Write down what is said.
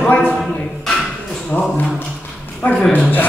Right. Start now. Thank you very much.